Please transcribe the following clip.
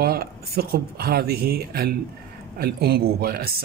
وثقب هذه الأنبوبة.